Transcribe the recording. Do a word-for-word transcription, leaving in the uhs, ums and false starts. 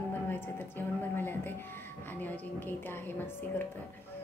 बनवायचं तर जेवण बनवायला जाते आणि अजिंक्य इथे आहे, मस्ती करतोय.